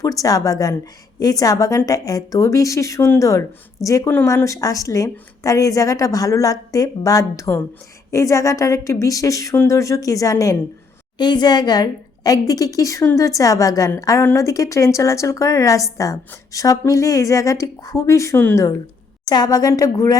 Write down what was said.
চা বাগান। এই চা বাগানটা এত বেশি সুন্দর, যে কোনো মানুষ আসলে তার এই জায়গাটা ভালো লাগতে বাধ্য। এই জায়গাটার একটি বিশেষ সৌন্দর্য কি জানেন? এই জায়গার একদিকে কি সুন্দর চা বাগান আর অন্যদিকে ট্রেন চলাচল করার রাস্তা, সব মিলিয়ে এই জায়গাটি খুবই সুন্দর। চা বাগানটা ঘোরা।